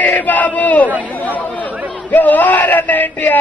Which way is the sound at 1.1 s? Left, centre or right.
Left.